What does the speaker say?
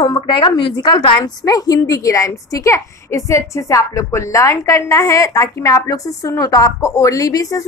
Homework रहेगा musical rhymes में हिंदी की राइम्स, ठीक है। इससे अच्छे से आप लोग को लर्न करना है ताकि मैं आप लोग से सुनूं तो आपको ओरली भी से।